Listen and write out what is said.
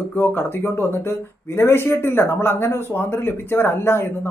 കടത്തിക്കൊണ്ട് വന്നിട്ട് വിലപേശിയിട്ടില്ല. നമ്മൾ അങ്ങനെ ഒരു സ്വാതന്ത്ര്യം ലഭിച്ചവരല്ല എന്ന്.